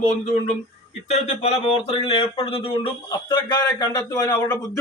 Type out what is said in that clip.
പോകുന്നതുകൊണ്ടും ഇത്തരത്തിൽ പല പ്രവർത്തനങ്ങളിൽ ഏർപ്പെടുന്നത് കൊണ്ടും അത്തരക്കാരെ കണ്ടെത്തുവാനും അവരുടെ ബുദ്ധി.